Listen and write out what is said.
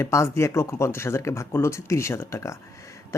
5 দিয়ে 1,50,000কে ভাগ করলে হচ্ছে 30,000 টাকা।